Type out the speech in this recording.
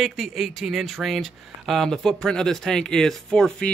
Take the 18-inch range. The footprint of this tank is 4 feet.